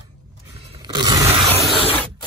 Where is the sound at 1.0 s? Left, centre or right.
Centre.